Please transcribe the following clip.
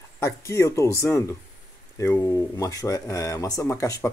Aqui eu estou usando uma caixa.